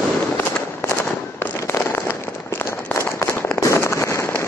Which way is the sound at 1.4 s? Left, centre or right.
Left.